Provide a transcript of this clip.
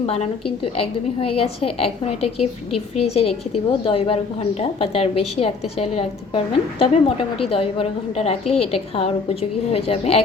বানানো কিন্তু একদমই হয়ে গেছে। এখন এটাকে ডিপ ফ্রিজে রেখে দিব 10-12 ঘন্টা, বা তার বেশি রাখতে চাইলে রাখতে পারবেন, তবে মোটামুটি 10-12 ঘন্টা রাখলেই এটা খাওয়ার উপযোগী হয়ে যাবে।